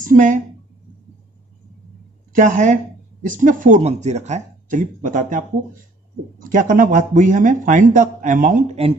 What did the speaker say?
इसमें क्या है, इसमें 4 मंथ दे रखा है। चलिए बताते हैं आपको क्या करना। बात वही है, हमें find the amount and